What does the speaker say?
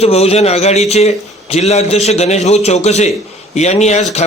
बहुजन आघाडीचे जिल्हाध्यक्ष गणेशभाऊ चौकसे यांनी आज.